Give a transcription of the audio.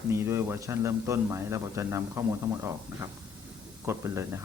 นี้ด้วยเวอร์ชันเริ่มต้นไหมระบบจะนำข้อมูลทั้งหมดออกนะครับ กดไปเลยนะครับ